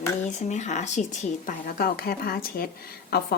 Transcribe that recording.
นี้ใช่ไหมคะ ฉีดฉีดไปแล้วก็เอาแค่ผ้าเช็ด เอาฟอง